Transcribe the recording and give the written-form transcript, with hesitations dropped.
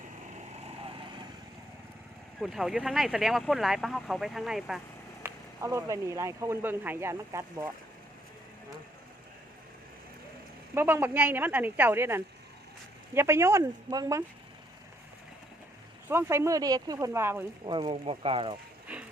คุณเฒ่าอยู่ทางในแสดงว่าคนหลายปะเฮาเขาไปทางในปะเอารถไว้นี่หลายเขาเบิ่งหายยานมันกัดเบาะเบิ่งเบิ่งบักใหญ่เนี่ยมันอันนี้เจ้าเด้นั่นอย่าไปโยนเบิ่งเบิ่งลองใส่มือเด้คือเพิ่นว่าเบิ่ง โอ้ยบ่กล้าหรอก